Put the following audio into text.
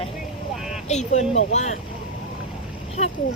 ไอ้เฟิร์นบอกว่า ถ้ากู